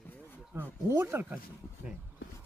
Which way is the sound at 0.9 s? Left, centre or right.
Right.